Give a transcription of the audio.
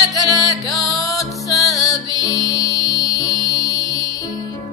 Got to be.